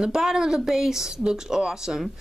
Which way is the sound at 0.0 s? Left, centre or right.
Centre.